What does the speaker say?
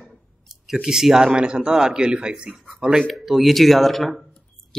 क्योंकि C R minus 1 था और आर की वैल्यू 5 थी। ऑलराइट, तो ये चीज़ याद रखना।